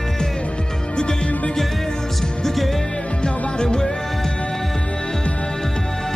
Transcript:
The game begins, the game nobody wins.